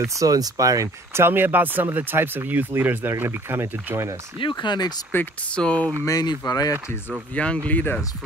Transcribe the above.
It's so inspiring. Tell me about some of the types of youth leaders that are going to be coming to join us. You can expect so many varieties of young leaders.